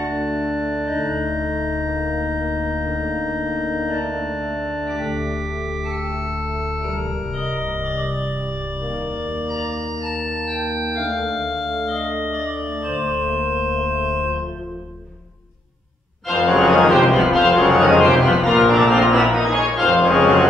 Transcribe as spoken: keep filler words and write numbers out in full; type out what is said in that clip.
(no speech)